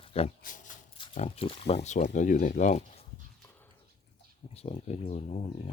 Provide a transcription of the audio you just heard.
กัน บางจุดบางส่วนก็อยู่ในร่อง บางส่วนก็อยู่นู่นนะ